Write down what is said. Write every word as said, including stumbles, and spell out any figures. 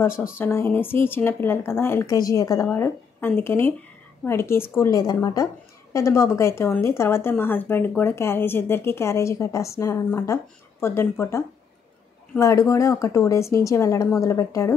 వస్తున్నాయి అనేసి, చిన్నపిల్లలు కదా, ఎల్కేజీయే కదా వాడు, అందుకని వాడికి స్కూల్ లేదనమాట. పెద్ద బాబుకి అయితే ఉంది. తర్వాత మా హస్బెండ్కి కూడా క్యారేజ్, ఇద్దరికి క్యారేజ్ కట్టేస్తున్నారు అనమాట పొద్దున పూట. వాడు కూడా ఒక టూ డేస్ నుంచి వెళ్ళడం మొదలుపెట్టాడు.